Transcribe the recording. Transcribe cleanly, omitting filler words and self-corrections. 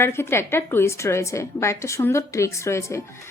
ক্ষেত্রে একটা টুইস্ট রয়েছে বা একটা সুন্দর ট্রিক্স রয়েছে।